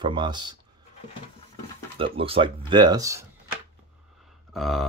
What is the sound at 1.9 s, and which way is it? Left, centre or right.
Speech, centre.